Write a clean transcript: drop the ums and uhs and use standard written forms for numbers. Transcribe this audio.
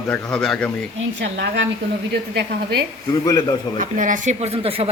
দেখা হবে আগামী। ইনশাল্লাহ আগামী কোনো ভিডিওতে দেখা হবে। তুমি বলে দাও সবাই। আপনারা সে পর্যন্ত সবাই।